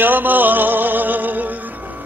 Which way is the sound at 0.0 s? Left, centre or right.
Right.